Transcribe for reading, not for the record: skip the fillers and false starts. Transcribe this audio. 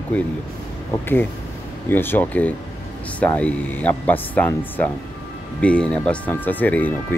Tranquillo, ok? Io so che stai abbastanza bene, abbastanza sereno, quindi.